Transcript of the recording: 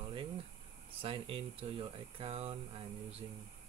Sign in to your account. I'm using